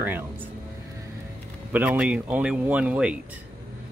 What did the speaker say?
Rounds, but only one weight.